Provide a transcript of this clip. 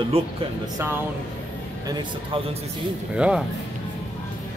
The look and the sound, and it's a 1000 cc engine. Yeah.